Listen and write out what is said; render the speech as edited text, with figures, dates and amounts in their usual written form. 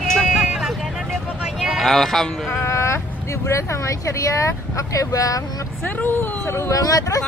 Langganan deh pokoknya. Alhamdulillah. Liburan sama Ceria oke banget. Seru. Seru banget. Terus.